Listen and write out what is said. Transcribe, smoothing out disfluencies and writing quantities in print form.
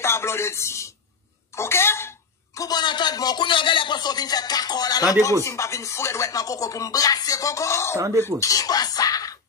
Pa Blondedy. Ok? Pou bon antandman, kounye a w genlè panse w vin fè kaka w la la kòmsi m pa vin foure dwèt nan koko pou m brase koko w. Tande koze. Ki bò sa?